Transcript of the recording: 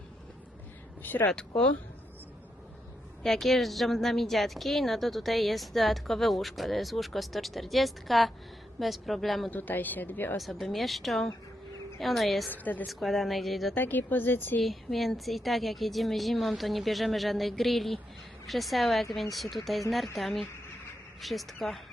W środku, jak jeżdżą z nami dziadki, no to tutaj jest dodatkowe łóżko. To jest łóżko 140, bez problemu tutaj się dwie osoby mieszczą. I ono jest wtedy składane gdzieś do takiej pozycji, więc i tak jak jedziemy zimą, to nie bierzemy żadnych grilli, krzesełek, więc się tutaj z nartami wszystko.